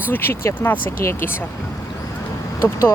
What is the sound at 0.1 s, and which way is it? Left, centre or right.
Speech, left.